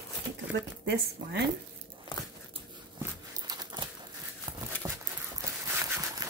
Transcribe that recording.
Take a look at this one.